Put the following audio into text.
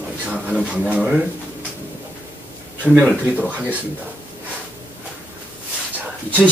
이사 가는 방향을 설명을 드리도록 하겠습니다. 자,